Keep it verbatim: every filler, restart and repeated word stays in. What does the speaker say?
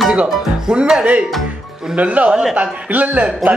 உண்மையா டேய் நல்லா இல்ல இல்ல.